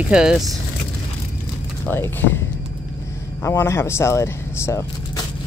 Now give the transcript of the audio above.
Because, like, I want to have a salad, so.